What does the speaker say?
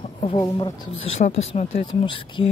Walmart тут зашла посмотреть мужские.